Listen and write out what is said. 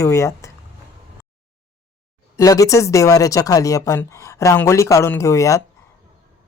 घेऊयात. लगेचच देवाऱ्याच्या खाली आपण रांगोळी काढून घेऊयात.